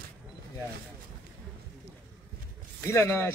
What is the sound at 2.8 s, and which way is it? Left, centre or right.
Speech, left.